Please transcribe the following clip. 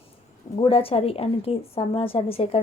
గూఢచార్యానికి సమాచారాన్ని సేకరించ.